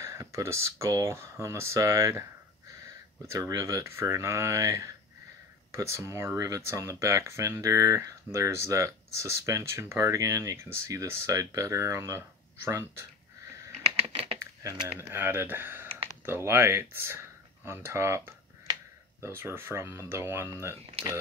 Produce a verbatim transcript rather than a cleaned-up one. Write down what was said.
I put a skull on the side with a rivet for an eye. Put some more rivets on the back fender. There's that suspension part again. You can see this side better on the front. And then added the lights on top. Those were from the one that the